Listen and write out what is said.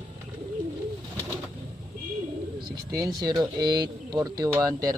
16 08 41.